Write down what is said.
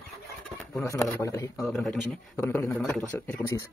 पूर्ण घासून लावलं आहे गरम करायच्या मशीनने. तो पण मी करून घेतो, नंतर मला दाखवतो असं याची पूर्ण सीन्स.